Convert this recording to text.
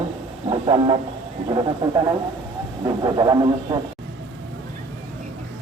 মুসাম্মদ জুলেখা সুলতানা, বিজ্ঞ জেলা ম্যাজিস্ট্রেট।